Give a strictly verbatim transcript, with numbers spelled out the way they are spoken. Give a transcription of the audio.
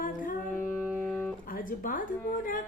বাধা, আজ বাঁধবো।